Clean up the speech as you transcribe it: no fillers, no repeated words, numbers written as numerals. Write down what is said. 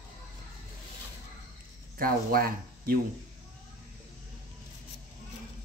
Cao Quang Du.